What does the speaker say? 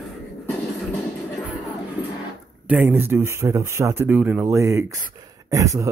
Dang, this dude straight up shot the dude in the legs as a